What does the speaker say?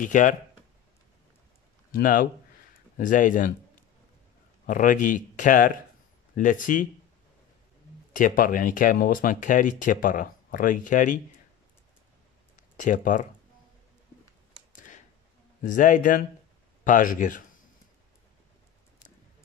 کار ناو زایدن ڕەگی کار لە چی؟ تێپەڕ، یعنی کار مەبەستمان کاری تێپەڕە، ڕەگی کاری تێپەڕ زایدن پاشگر.